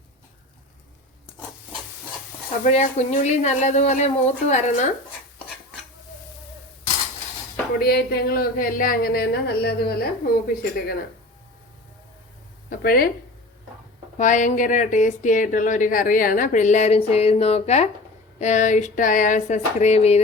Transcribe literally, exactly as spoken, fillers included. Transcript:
അപ്പോഴേ ആ കുഞ്ഞുള്ളി നല്ലതുപോലെ മൂത്ത് വരണം. പൊടി ഐറ്റങ്ങളും ഒക്കെ എല്ലാം അങ്ങനെ തന്നെ നല്ലതുപോലെ മൂപ്പിച്ചെടുക്കണം. അപ്പോഴേ ഭയങ്കര ടേസ്റ്റി ആയിട്ടുള്ള ഒരു കറിയാണ്. അപ്പോൾ എല്ലാവരും ചെയ്ത് നോക്കുക. ഇഷ്ടമായാൽ സബ്സ്ക്രൈബ് ചെയ്ത്.